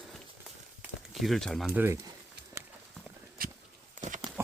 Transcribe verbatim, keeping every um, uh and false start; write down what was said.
길을 잘 만들어야 돼.